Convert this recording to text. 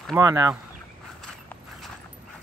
Come on now.